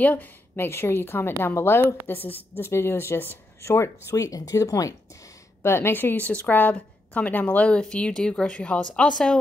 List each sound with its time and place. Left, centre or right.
0.0 s speech: left
4.1 s speech: left
5.6 s a woman's voice: left; by 9.4 s centre